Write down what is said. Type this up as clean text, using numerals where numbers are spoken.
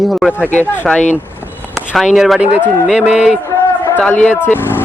করে থাকে shine, শাইনের batting দেখছি নেমেই চালিয়েছে।